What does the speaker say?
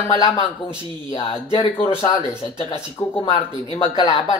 Malaman kung si Jericho Rosales at saka si Coco Martin ay magkalaban.